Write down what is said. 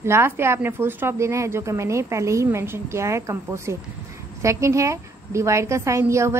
Last पे आपने full stop देना है, जो कि मैंने पहले ही मेंशन किया है कंपोज से। सेकंड है डिवाइड का साइन दिया हुआ।